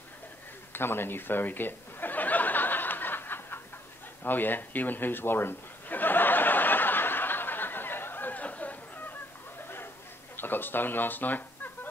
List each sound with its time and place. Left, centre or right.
0.7 s chuckle: left
4.2 s a sound: left
10.3 s speech: left